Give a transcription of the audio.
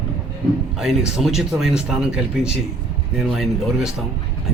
ఆయనకి సముచితమైన స్థానం కల్పించి నేను ఆయన్ని గౌరవిస్తాం.